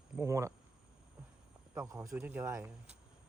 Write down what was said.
โมโหละ ต้องขอศูนย์อย่างเดียวไอ้